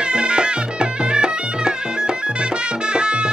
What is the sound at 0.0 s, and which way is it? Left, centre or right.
Music, right.